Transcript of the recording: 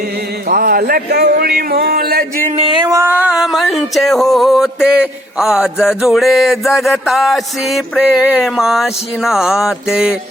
काल कवळी मोल जिनेवा मंचे होते, आज जुडे जगताशी प्रेमाशी नाते.